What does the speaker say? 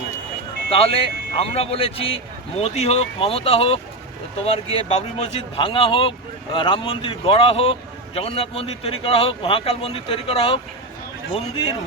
তাহলে আমরা বলেছি মোদি হোক, মমতা হোক, তোমার গিয়ে বাবরি মসজিদ ভাঙা হোক, রাম মন্দির গড়া হোক, জগন্নাথ মন্দির তৈরি করা হোক, মহাকাল মন্দির তৈরি করা হোক, মন্দির।